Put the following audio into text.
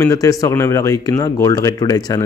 ഇന്നത്തെ സ്വർണ്ണവില അറിയിക്കുന്ന gold rate today channel.